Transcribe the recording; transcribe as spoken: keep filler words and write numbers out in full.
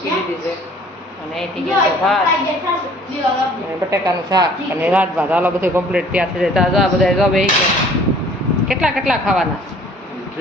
લીધી છે અને અહીંથી ગયા છે ભાત અને બટેકાનું શાક અને રાત ભાત. હાલો, બધું કમ્પ્લીટ તૈયાર થઈ જાય. તાજા બધા જો બે કેટલા કેટલા ખાવાના?